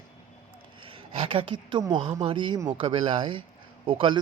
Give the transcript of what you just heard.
একাকিত্ব মহামারী মোকাবেলায় ওকালতি।